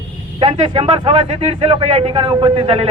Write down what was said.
त्यांचे 100, 125, 150 लोक या ठिकाणी उपस्थित झालेले.